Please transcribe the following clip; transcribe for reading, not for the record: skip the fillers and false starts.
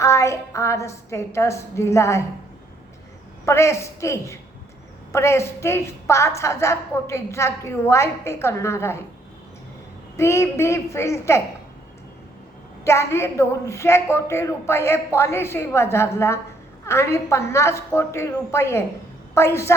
IR status दिला आहे. Prestige 5,000 कोटींचा QIP करणार आहे. PB fintech, त्यांनी 200 कोटी रुपये पॉलिसी बाजारला आणि 50 कोटी रुपये पैसा.